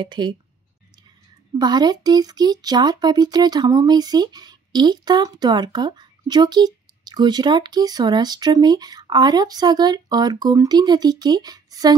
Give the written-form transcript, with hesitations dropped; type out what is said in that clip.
थे। भारत देश के चार पवित्र धामों में से एक धाम द्वारका, जो कि गुजरात के सौराष्ट्र में अरब सागर और गोमती नदी के।